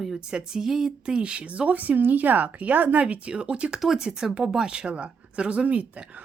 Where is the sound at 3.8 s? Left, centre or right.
Centre.